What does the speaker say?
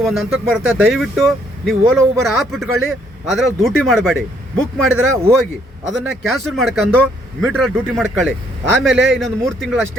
ಒಂದು ಹಂತಕ್ಕೆ ಬರುತ್ತೆ. ದಯವಿಟ್ಟು ನೀವು ಓಲಾ ಊಬರ್ ಆ್ಯಪ್ ಇಟ್ಕೊಳ್ಳಿ, ಅದರಲ್ಲಿ ಡ್ಯೂಟಿ ಮಾಡಬೇಡಿ. ಬುಕ್ ಮಾಡಿದ್ರೆ ಹೋಗಿ ಅದನ್ನು ಕ್ಯಾನ್ಸಲ್ ಮಾಡ್ಕೊಂಡು ಮೀಟ್ರಲ್ಲಿ ಡ್ಯೂಟಿ ಮಾಡ್ಕೊಳ್ಳಿ. ಆಮೇಲೆ ಇನ್ನೊಂದು 3 ತಿಂಗಳು ಅಷ್ಟೇ.